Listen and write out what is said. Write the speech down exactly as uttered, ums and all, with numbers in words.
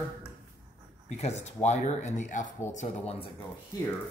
Because it's wider and the F-bolts are the ones that go here.